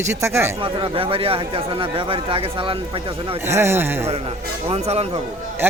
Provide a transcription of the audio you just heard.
বেশি থাকায়? মাত্র ব্যাপারী হাইতেছে না, ব্যাপারী তো আগে চালান পাইতেছে না, হ্যাঁ। পারে না, ওখান চালান পাবো।